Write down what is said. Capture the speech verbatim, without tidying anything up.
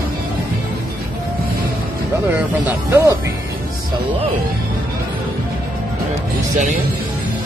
Brother from the Philippines. Hello. All right, resetting it.